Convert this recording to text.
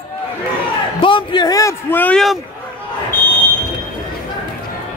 Bump your hips, William.